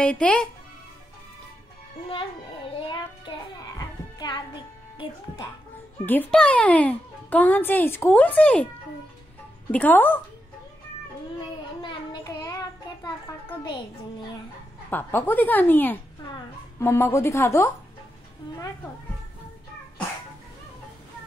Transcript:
रहे थे? गिफ्ट है। गिफ्ट आया है? कहाँ से? स्कूल से? दिखाओ। मैम ने कहा आपके पापा को भेजनी है। पापा को दिखानी है? हाँ। मम्मा को दिखा दो। मम्मा को।